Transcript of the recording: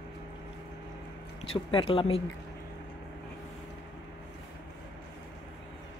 Super lamig.